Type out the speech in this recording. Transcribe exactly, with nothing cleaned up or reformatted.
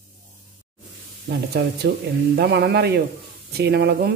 നല്ല ചതച്ചു. എന്താ മണമെന്നറിയോ? ചീനമുളകും.